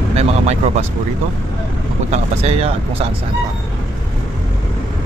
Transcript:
May mga microbus po rito, papuntang Abbasea at kung saan saan pa.